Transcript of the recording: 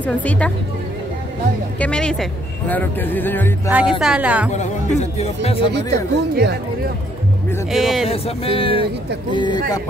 Cancioncita. ¿Qué me dice? Claro que sí, señorita. Aquí está la... Corazón, mi sentido pésame. Señorita Cumbia. Mi sentido pésame. Señorita Cumbia.